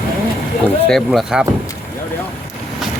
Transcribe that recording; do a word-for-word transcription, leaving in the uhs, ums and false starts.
กุ้งเต็มแล้วครับ เดี๋ยวเดี๋ยว